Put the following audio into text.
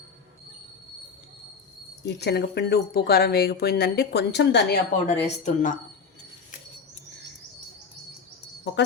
ఈ శనగపిండి ఉప్పు కారం వేగిపోయిందండి. కొంచెం ధనియా పౌడర్ వేస్తున్నా. ఒక